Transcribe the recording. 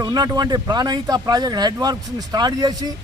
ఉన్నటువంటి Pranahita project head వర్క్స్ని start చేసి.